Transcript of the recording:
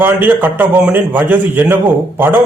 பாண்டிய கட்டபொம்மனின் வயது என்னவோ படம்.